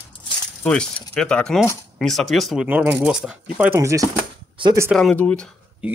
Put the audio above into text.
То есть это окно не соответствует нормам ГОСТа. И поэтому здесь с этой стороны дует.